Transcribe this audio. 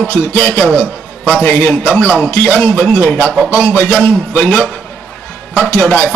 Sự che chở và thể hiện tấm lòng tri ân với người đã có công với dân, với nước. Các triều đại.